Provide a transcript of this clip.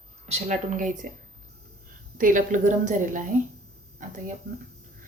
अशा लाटून घ्यायचे. तेल आपलं गरम झालेलं आहे. आता हे आपण.